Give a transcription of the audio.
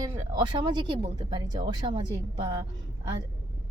অসামাজিকই বলতে পারি যে অসামাজিক বা।